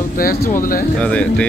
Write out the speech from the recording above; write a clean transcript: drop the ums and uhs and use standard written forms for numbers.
Taste മുതലേ. അതെ.